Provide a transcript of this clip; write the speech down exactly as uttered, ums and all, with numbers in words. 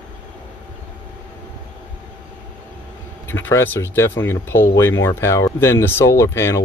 Compressor's definitely gonna pull way more power than the solar panel.